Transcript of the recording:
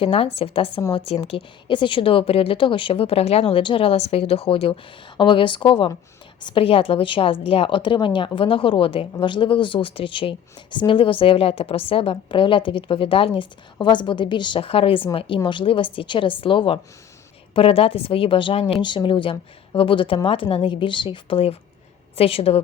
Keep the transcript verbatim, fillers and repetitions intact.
Фінансів та самооцінки. І це чудовий період для того, щоб ви переглянули джерела своїх доходів. Обов'язково сприятливий час для отримання винагороди, важливих зустрічей. Сміливо заявляйте про себе, проявляйте відповідальність, у вас буде більше харизми і можливості через слово передати свої бажання іншим людям. Ви будете мати на них більший вплив. Цей чудовий